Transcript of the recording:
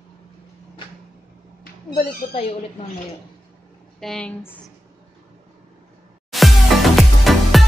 Balik po tayo ulit mamaya. Thanks.